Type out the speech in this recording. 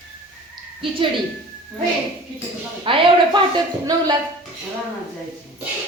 खिचडी. हा, एवढं पहाटच 9लाच. रानात जायचं.